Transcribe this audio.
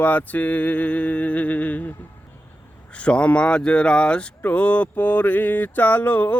আছে। সমাজ রাষ্ট্র পরিচালনা।